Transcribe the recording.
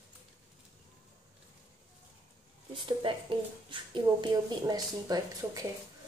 This is the back. It will be a bit messy, but it's okay.